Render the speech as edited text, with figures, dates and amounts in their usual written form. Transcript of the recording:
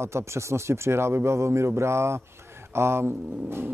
A ta přesnost přihrávek byla velmi dobrá a